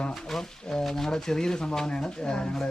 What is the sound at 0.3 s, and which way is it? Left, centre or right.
Speech, centre.